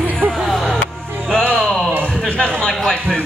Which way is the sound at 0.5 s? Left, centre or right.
Centre.